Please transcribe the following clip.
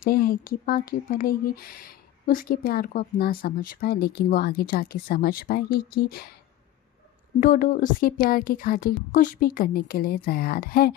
हैं कि पाखी भले ही उसके प्यार को अपना समझ पाए, लेकिन वो आगे जाके समझ पाएगी कि डोडो उसके प्यार की खातिर कुछ भी करने के लिए तैयार है।